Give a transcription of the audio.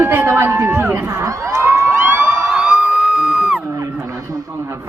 เตตะวันอีกหนึ่งทีนะคะ วันนี้ขึ้นมาในฐานะช่างกล้องครับ